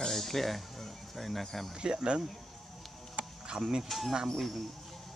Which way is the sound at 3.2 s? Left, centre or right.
Right.